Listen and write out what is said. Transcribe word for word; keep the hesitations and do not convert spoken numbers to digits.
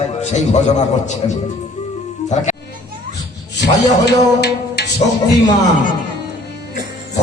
সেই ভজনা করছেন। শয়ে হল শক্তিমান।